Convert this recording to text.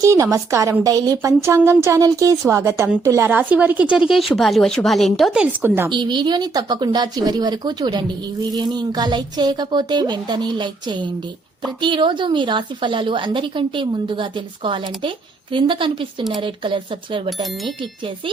నమస్కారం. డైలీ పంచాంగం ఛానల్ కి స్వాగతం. తులారాశి వారికి జరిగే శుభాలు అశుభాలేంటో తెలుసుకుందాం. ఈ వీడియోని తప్పకుండా చివరి వరకు చూడండి. ఈ వీడియోని ఇంకా లైక్ చేయకపోతే వెంటనే లైక్ చేయండి. ప్రతిరోజు మీ రాశి ఫలాలు అందరికంటే ముందుగా తెలుసుకోవాలంటే క్రింద కనిపిస్తున్న red colour subscribe button ని క్లిక్ చేసి.